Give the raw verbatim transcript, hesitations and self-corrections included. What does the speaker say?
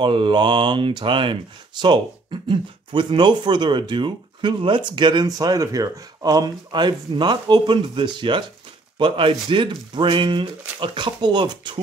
A long time. So, with no further ado, let's get inside of here. Um, I've not opened this yet, but I did bring a couple of tools.